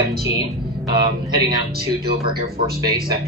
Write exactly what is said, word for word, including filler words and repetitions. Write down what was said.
Seventeen, um, heading out to Dover Air Force Base after.